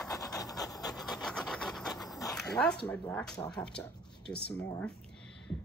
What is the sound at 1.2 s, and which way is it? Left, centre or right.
Dog, centre.